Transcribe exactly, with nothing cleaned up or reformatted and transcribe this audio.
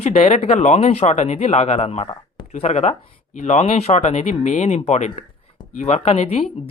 డైరెక్ట్గా long and short అనేది లాగాలన్నమాట. చూసారు కదా, ఈ long and short అనేది మెయిన్ ఇంపార్టెంట్. ఈ వర్క్ అనేది.